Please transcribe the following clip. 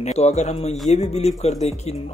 तो अगर हम ये भी बिलीव कर दें कि।